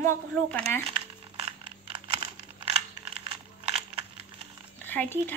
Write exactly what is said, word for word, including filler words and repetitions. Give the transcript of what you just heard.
ม่วงลูกกันนะ ใครที่